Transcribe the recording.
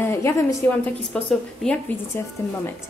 Ja wymyśliłam taki sposób, jak widzicie w tym momencie.